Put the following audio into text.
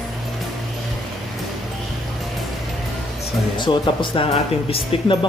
So tapos na ang ating bistik na.